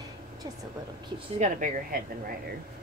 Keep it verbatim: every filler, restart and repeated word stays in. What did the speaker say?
Just a little cute. She's got a bigger head than Ryder.